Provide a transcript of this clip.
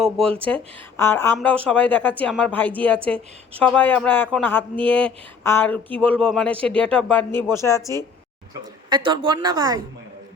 বলছে। আর আমরাও সবাই দেখাচ্ছি, আমার ভাইজি আছে, সবাই আমরা এখন হাত নিয়ে আর কি বলবো, মানে সে date of birth নিয়ে বসে আছি। তোর বোন না ভাই?